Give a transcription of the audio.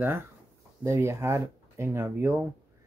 De viajar en avión.